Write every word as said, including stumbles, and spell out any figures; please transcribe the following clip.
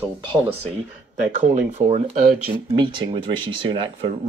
Policy. They're calling for an urgent meeting with Rishi Sunak for.